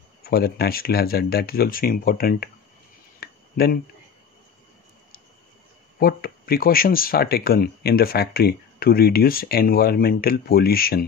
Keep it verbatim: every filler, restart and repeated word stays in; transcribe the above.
for that natural hazard, that is also important. Then what precautions are taken in the factory to reduce environmental pollution?